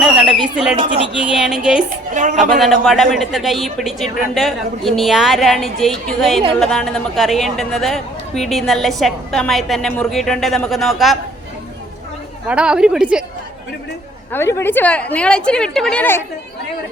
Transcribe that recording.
നമ്മുടെ വിസിലടിച്ചിരിക്കുകയാണ് ഗൈസ്. അപ്പൊ നമ്മുടെ വടമെടുത്ത് കൈ പിടിച്ചിട്ടുണ്ട്. ഇനി ആരാണ് ജയിക്കുക എന്നുള്ളതാണ് നമുക്കറിയേണ്ടുന്നത്. പിടി നല്ല ശക്തമായി തന്നെ മുറുകിയിട്ടുണ്ട്. നമുക്ക് നോക്കാം. വടം അവര് പിടിച്ച്, നിങ്ങൾ ഇച്ചിരി വിട്ടുപിടിയടേ.